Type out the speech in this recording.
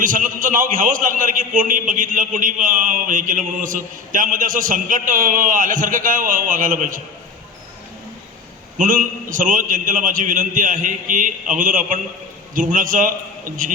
पोलिसांना तुमचं नाव घ्यावंच लागणार की कोणी बघितलं, कोणी हे केलं म्हणून असं. त्यामध्ये असं संकट आल्यासारखं काय वागायला पाहिजे? म्हणून सर्व जनतेला माझी विनंती आहे की अगोदर आपण रुग्णाचा.